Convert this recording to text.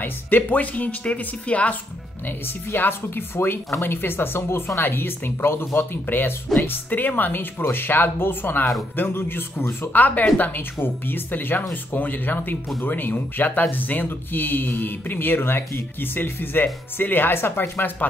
Depois que a gente teve esse fiasco, né? Esse fiasco que foi a manifestação bolsonarista em prol do voto impresso, né? Extremamente broxado, Bolsonaro dando um discurso abertamente golpista, ele já não esconde, ele já não tem pudor nenhum, já tá dizendo que, primeiro, né, que se ele fizer, se ele errar, essa parte mais